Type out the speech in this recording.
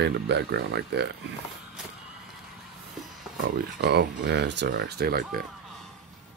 In the background like that. Oh, yeah, it's all right. Stay like that.